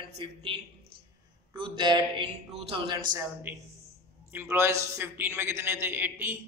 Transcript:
2015 to that in 2017। Employees 15 में कितने थे? 80।